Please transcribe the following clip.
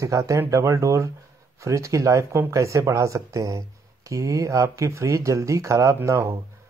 सिखाते हैं double door fridge की लाइफ को हम कैसे बढ़ा सकते हैं कि आपकी फ्रिज जल्दी ख़राब ना हो।